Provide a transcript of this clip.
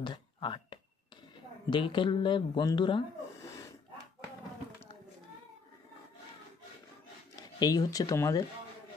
অধ্যায় 8। দেখলে বন্ধুরা, এই হচ্ছে তোমাদের।